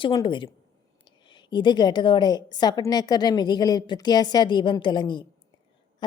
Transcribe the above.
കൊണ്ടുവരും. ഇത് കേട്ടതോടെ സപട്നേക്കറുടെ മിഴികളിൽ പ്രത്യാശാദീപം തിളങ്ങി.